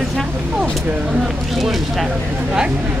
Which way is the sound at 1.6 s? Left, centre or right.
Centre.